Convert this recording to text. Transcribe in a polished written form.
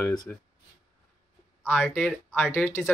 হয়েছে? আর্টের টিচার।